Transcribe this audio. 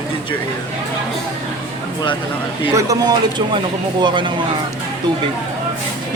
Ginger ale. Wala na lang alcohol. Kwento mo nga ulit yung ano, kumukuha ka ng mga tubig.